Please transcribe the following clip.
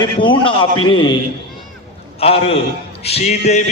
ಪೂರ್ಣ ಆಪಿನಿ ಆರು ಶ್ರೀದೇವಿ.